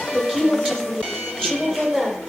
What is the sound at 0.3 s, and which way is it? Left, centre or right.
Music, centre.